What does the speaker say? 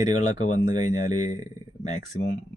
ഏരിയകളിലൊക്കെ വന്നു കഴിഞ്ഞാൽ മാക്സിമം.